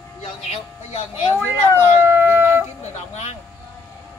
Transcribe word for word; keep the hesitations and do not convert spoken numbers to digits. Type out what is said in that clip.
Giờ nghèo, bây giờ nghèo dữ lắm rồi, đi bán kiếm được đồng ăn.